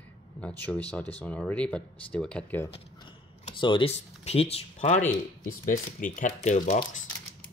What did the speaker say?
Not sure we saw this one already, but still a Catgirl. So this Peach Party is basically Catgirl box.